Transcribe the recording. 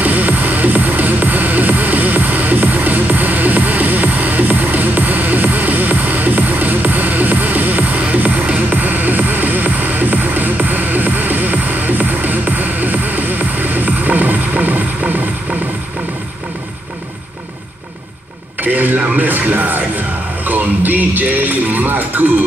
En la mezcla con DJ Macu.